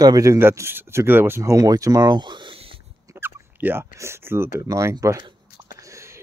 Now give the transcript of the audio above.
Gonna be doing that together with some homework tomorrow. Yeah, it's a little bit annoying, but.